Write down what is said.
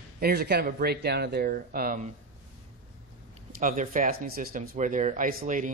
And here's a kind of a breakdown of their fastening systems where they're isolating.